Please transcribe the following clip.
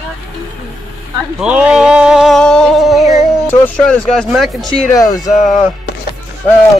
I'm sorry. Oh! So let's try this, guys. Mac and Cheetos.